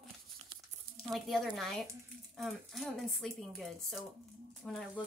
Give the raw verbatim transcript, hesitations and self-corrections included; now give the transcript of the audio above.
Like the other night, um, I haven't been sleeping good, so when I look